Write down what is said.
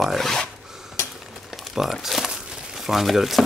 But finally got it.